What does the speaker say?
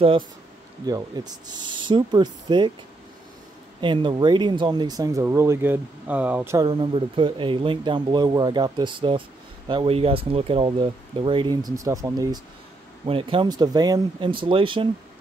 Stuff, yo, it's super thick, and the ratings on these things are really good. I'll try to remember to put a link down below where I got this stuff. That way you guys can look at all the ratings and stuff on these. When it comes to van insulation,